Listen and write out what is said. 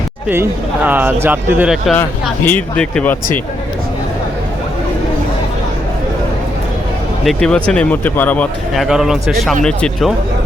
যাত্রীদের একটা ভিড় দেখতে পাচ্ছি। দেখতে পাচ্ছেন এই মুহূর্তে পারাবত 11 লঞ্চের সামনের চিত্র।